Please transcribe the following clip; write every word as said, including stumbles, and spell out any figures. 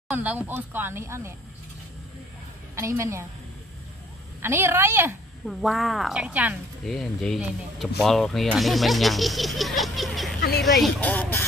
ឥឡូវបងប្អូនស្គាល់អានេះអត់នេះអានេះមែនញ៉ាអានេះរៃ Wow. ចាក់ច័ន្ទ ទេនិយាយច្បល់គ្នាអានេះមិនញ៉ាំ អានេះរៃ។